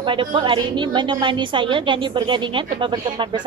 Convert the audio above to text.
Pada Pop hari ini menemani saya Gandhi bergandingan teman berteman bersama.